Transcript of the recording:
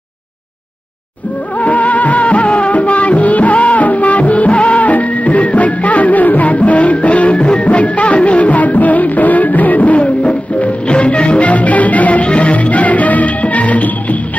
ओ माही ओ माही ओ, दुपट्टा मेरा दे दे, दुपट्टा मेरा दे दे दे दे।